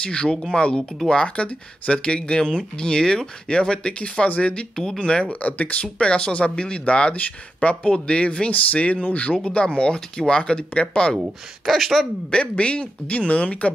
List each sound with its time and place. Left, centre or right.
0.0 s speech: left
5.2 s speech: left
5.9 s speech: left
9.3 s speech: left
11.1 s speech: centre
12.3 s speech: left